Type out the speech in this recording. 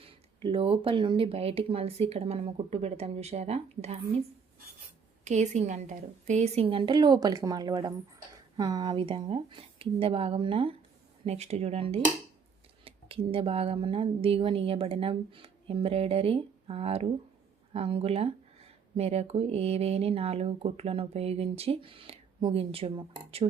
లోపల నుండి బయటికి మలిసి ఇక్కడ మనము కుట్టు పెడతాం చూసారా, దాన్ని కేసింగ్ అంటారు. ఫేసింగ్ అంటే లోపలికి మలవడం. ఆ విధంగా కింద భాగమున నెక్స్ట్ చూడండి, కింద భాగమున దిగువనీయబడిన ఎంబ్రాయిడరీ 6 అంగుళ మేరకు ఏవేని 4 కుట్లను ఉపయోగించి ముగించుము.